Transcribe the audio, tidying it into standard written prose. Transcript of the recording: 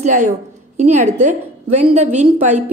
മനസ്സിലായോ? ഇനി അടുത്ത് when the wind pipe.